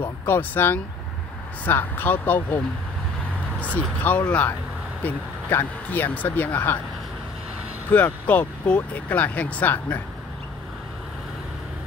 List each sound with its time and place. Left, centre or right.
0.0 s speech: left
4.1 s speech: left
7.9 s speech: centre